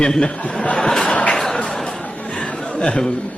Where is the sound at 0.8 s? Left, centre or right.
Centre.